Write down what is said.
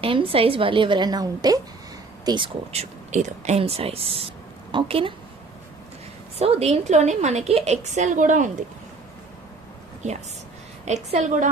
M size వాళ్ళు ఎవరైనా ఉంటే తీసుకోవచ్చు. ఇదో ఎం సైజ్, ఓకేనా? సో దీంట్లోనే మనకి ఎక్సెల్ కూడా ఉంది. ఎస్, ఎక్సెల్ కూడా.